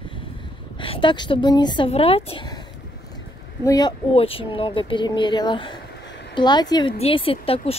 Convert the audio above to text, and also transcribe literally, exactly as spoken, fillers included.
Так, чтобы не соврать, но я очень много перемерила. Платьев десять так уж.